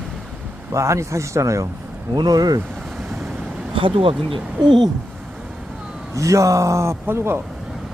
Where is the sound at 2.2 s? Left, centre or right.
Right.